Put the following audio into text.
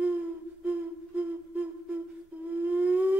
(no speech)